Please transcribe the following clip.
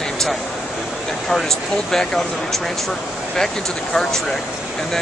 Same time. That card is pulled back out of the retransfer, back into the card track, and then